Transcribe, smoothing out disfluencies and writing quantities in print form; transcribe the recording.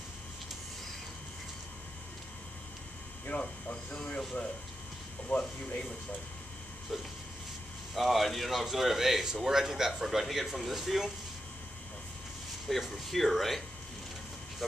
You know, auxiliary of what view A looks like. So, I need an auxiliary of A. So where do I take that from? Do I take it from this view? I take it from here, right? So